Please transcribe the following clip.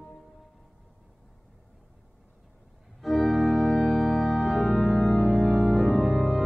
(no speech)